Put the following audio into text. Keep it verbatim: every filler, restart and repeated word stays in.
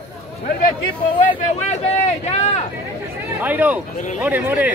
Vuelve equipo, vuelve, vuelve, ya. Jairo, more, more.